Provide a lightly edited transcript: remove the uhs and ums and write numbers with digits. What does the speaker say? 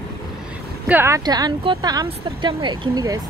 Keadaan kota Amsterdam kayak gini guys.